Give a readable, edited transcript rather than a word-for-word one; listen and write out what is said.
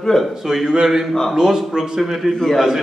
12. So you were in close proximity to Ghazi.